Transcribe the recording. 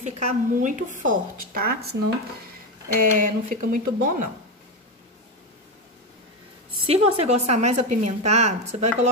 Ficar muito forte, tá? Senão não fica muito bom, não. Se você gostar mais apimentado, você vai colocar.